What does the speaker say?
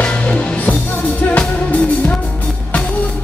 Somebody tell me how to.